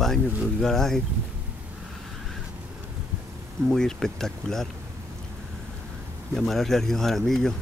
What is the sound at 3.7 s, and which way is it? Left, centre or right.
Speech, centre.